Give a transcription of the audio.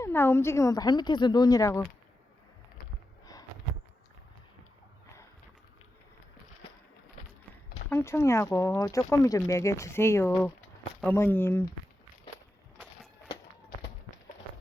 나 움직이면 발밑에서 논이라고. 황충이하고 쪼꼬미 좀 먹여주세요, 어머님.